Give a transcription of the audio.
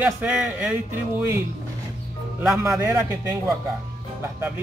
A hacer es distribuir las maderas que tengo acá, las tablitas.